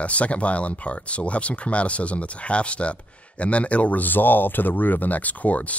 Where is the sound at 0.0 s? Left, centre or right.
Left.